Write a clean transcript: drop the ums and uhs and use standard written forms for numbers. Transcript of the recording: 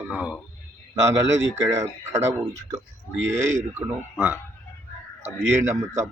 நாங்கெல்லாம் இதை கடைபிடிச்சிட்டோம். அப்படியே இருக்கணும். அப்படியே நம்ம.